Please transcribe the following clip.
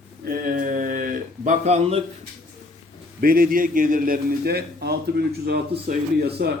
Bakanlık belediye gelirlerini de 6306 sayılı yasa.